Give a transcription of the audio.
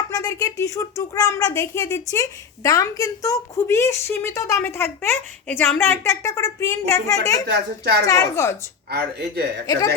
আপনাদেরকে টিস্যুর টুকরা আমরা দেখিয়ে দিচ্ছি। দাম কিন্তু খুবই সীমিত দামে থাকবে। এই যে আমরা একটা একটা করে প্রিন্ট দেখাই দেই। আছে 4 4 গজ। আর এই যে একটা। এটা।